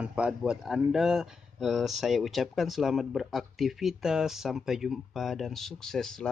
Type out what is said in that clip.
Bermanfaat buat Anda. Saya ucapkan selamat beraktivitas, sampai jumpa dan sukses selalu.